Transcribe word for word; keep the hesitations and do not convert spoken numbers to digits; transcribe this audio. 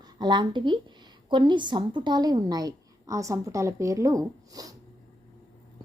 అలాంటివి కొన్ని సంపుటాలే ఉన్నాయి. ఆ సంపుటాల పేర్లు.